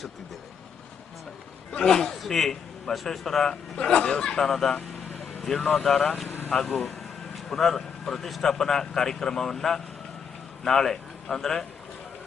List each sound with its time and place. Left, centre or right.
1.7 s a man's voice: centre
3.8 s a man's voice: left
6.2 s vehicle: left
6.5 s a man's voice: centre